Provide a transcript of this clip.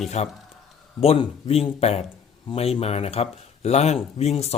นี่ครับ บนวิ่ง 8 ไม่มานะครับ ล่างวิ่ง